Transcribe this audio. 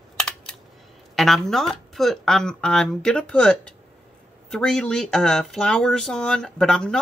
And I'm not put, I'm gonna put three flowers on, but I'm not.